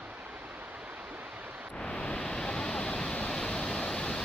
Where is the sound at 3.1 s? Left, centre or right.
Centre.